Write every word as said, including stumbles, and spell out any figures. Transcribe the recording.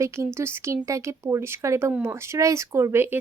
কিন্তু স্কিনটাকে পরিষ্কার এবং ময়শ্চারাইজ করবে।